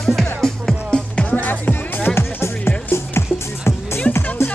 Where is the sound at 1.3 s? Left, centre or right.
Left.